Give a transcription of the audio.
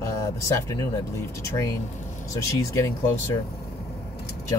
this afternoon, I believe, to train. So she's getting closer.